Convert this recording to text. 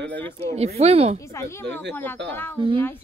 Y fuimos. Y salimos con la Claudia.